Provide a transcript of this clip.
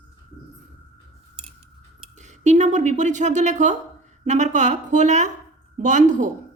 3 নম্বর বিপরীত শব্দ লেখো। নাম্বার ক, খোলা, বন্ধ।